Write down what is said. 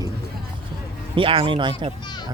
มีอ่างน้อยๆครับ